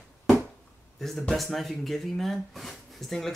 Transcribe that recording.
This is the best knife you can give me, man. This thing looks